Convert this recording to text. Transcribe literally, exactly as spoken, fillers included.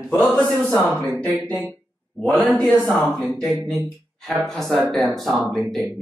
Purposive sampling technique, volunteer sampling technique, haphazard sampling technique.